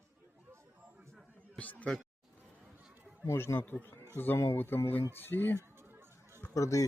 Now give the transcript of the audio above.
Ось так. Можна тут замовити млинці. Продають.